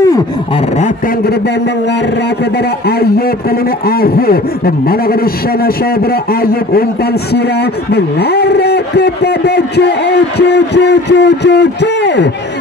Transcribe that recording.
Arahkan ke depan mengarah kepada Ayub. Kali ini Ayub kemana ke sana saudara Ayub, umpan silang mengarah kepada J O J J J J J.